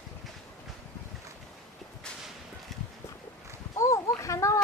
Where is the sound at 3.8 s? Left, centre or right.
Left.